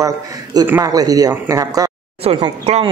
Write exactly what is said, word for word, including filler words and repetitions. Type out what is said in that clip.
ว่าอึดมากเลยทีเดียวนะครับ ก็ส่วนของกล้อง